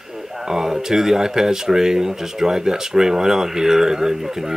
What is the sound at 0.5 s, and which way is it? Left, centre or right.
Speech, centre.